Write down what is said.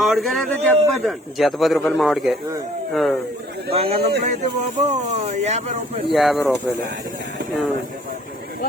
మామిడికాయలు అయితే జత 10 అండి. జత 10 రూపాయలు మామిడికాయ. బంగాళదుంపలు అయితే బాబు 50 రూపాయలు. 50 రూపాయలు.